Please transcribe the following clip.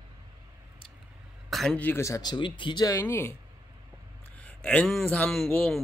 간지 그 자체고, 이 디자인이 N30